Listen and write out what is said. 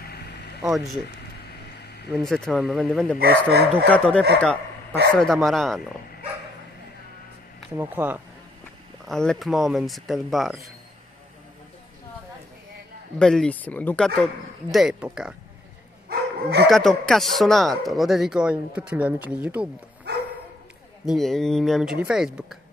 Oggi, 27 novembre 2020, abbiamo visto un Ducato d'epoca passare da Marano. Siamo qua all'Happy Moments, che è il bar. Bellissimo, Ducato d'epoca. Ducato cassonato, lo dedico a tutti i miei amici di YouTube, i miei amici di Facebook.